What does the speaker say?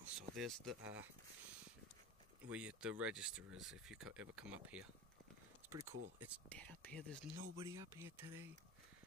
So there's the where the register is if you ever come up here. It's pretty cool. It's dead up here. There's nobody up here today.